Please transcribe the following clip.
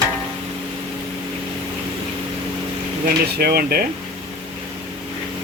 ఇదండి సేవ్ అంటే.